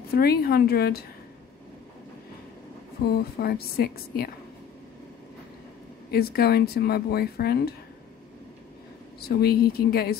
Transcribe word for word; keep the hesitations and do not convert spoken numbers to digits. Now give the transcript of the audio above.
three hundred, four, five, six, yeah, is going to my boyfriend, so we he can get his